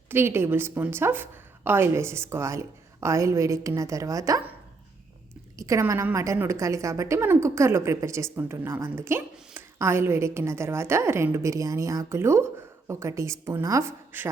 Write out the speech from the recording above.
3 tablespoons of oil వేసేసుకోవాలి. Oil వేడెక్కిన తర్వాత ఇక్కడ మనం మటన్ ఉడకాలి కాబట్టి మనం కుక్కర్లో ప్రిపేర్ చేసుకుంటున్నాం. అందుకే ఆయిల్ వేడెక్కిన తర్వాత 2 బిర్యానీ ఆకులు, 1 tea spoon of